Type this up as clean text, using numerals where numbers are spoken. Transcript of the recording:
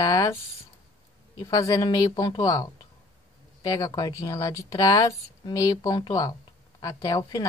E fazendo meio ponto alto. Pega a cordinha lá de trás, meio ponto alto, até o final.